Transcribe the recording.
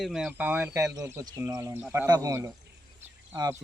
మేము పామాయిల్ కాయలు తోలుకొచ్చుకునే వాళ్ళం అండి పట్టా భూములు.